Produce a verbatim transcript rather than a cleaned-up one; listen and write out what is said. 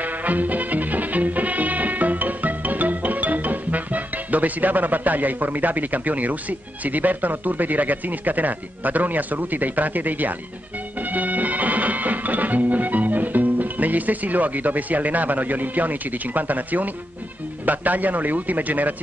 Dove si davano battaglia ai formidabili campioni russi, si divertono turbe di ragazzini scatenati, padroni assoluti dei prati e dei viali. Negli stessi luoghi dove si allenavano gli olimpionici di cinquanta nazioni, battagliano le ultime generazioni.